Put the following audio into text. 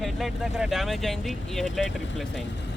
Head light దగ్గర damage అయింది, ఈ head light replace అయింది.